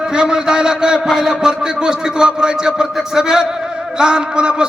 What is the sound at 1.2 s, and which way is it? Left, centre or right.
A man's voice, centre.